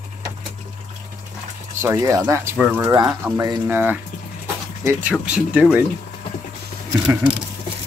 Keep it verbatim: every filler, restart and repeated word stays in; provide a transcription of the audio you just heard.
So yeah, that's where we're at. I mean, uh, it took some doing.